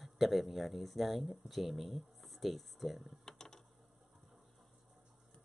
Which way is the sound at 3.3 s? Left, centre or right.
Centre.